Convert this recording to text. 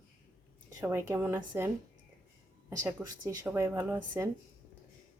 সবাই কেমন আছেন? আশা করছি সবাই ভালো আছেন।